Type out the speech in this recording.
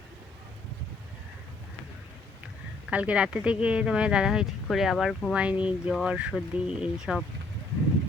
কালকে রাতে থেকে তোমার দাদাভাই ঠিক করে আবার ঘুমায়নি, জ্বর সর্দি এইসব।